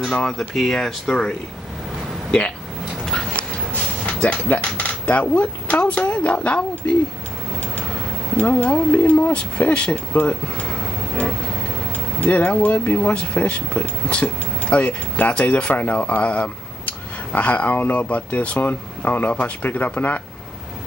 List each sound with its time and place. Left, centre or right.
0.0 s speech: centre
3.7 s speech: left
8.4 s speech: left
12.2 s speech: left